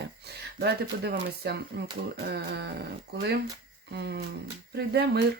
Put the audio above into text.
Давайте подивимося, коли прийде мир.